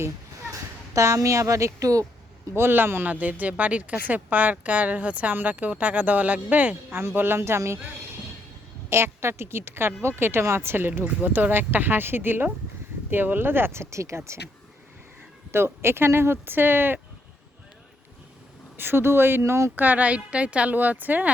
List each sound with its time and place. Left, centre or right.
0.9 s a woman's voice: right
2.5 s speech: right
3.1 s speech: right
6.9 s a woman's voice: right
8.9 s a woman's voice: right
11.0 s speech: right
15.5 s speech: right
18.8 s speech: right
19.4 s speech: right
19.7 s speech: right
20.7 s speech: right